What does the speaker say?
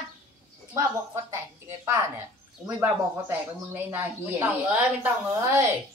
บ้าบอคอแตกจริงไอ้ป้าเนี่ย กูไม่บ้าบอคอแตกแล้วมึงในนาเฮีย ไม่ต้องเลย ไม่ต้องเลย